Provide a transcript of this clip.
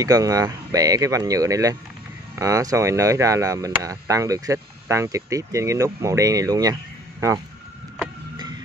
Chỉ cần bẻ cái vành nhựa này lên. Đó, xong rồi nới ra là mình tăng được xích, tăng trực tiếp trên cái nút màu đen này luôn nha. Không.